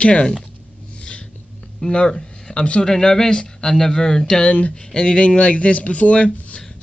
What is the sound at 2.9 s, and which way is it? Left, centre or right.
Speech, centre.